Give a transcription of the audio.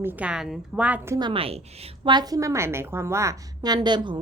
มีการวาดขึ้นมาใหม่ วาดขึ้นมาใหม่หมายความว่างานเดิมของ